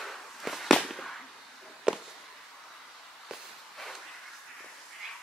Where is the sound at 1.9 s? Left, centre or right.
Centre.